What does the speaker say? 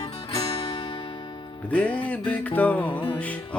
Gdyby ktoś.